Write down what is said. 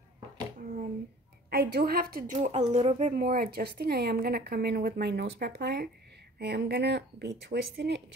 I do have to do a little bit more adjusting. I am gonna come in with my nose prep plier. I am gonna be twisting it.